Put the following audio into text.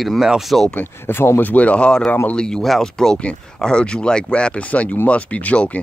The mouth's open. If home is with a heart, I'ma leave you housebroken. I heard you like rapping, son, you must be joking.